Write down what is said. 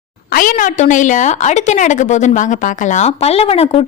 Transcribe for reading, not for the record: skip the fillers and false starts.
ஐயனார் துணையில அடுத்து நடக்க போகுதுன்னு வாங்க பார்க்கலாம். பல்லவனை கூட்டி.